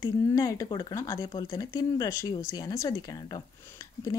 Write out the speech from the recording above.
തിന്നായിട്ട് കൊടുക്കണം. അതേപോലെ തന്നെ thin brush use ചെയ്യാനും ശ്രദ്ധിക്കണം കേട്ടോ. പിന്നെ